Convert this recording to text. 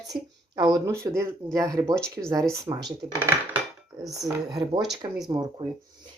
А одну сюди для грибочків зараз смажити буду. З грибочками і з морквою.